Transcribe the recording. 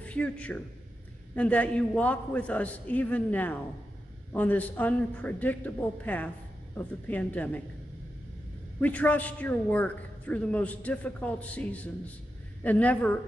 Future, and that you walk with us even now on this unpredictable path of the pandemic. We trust your work through the most difficult seasons and never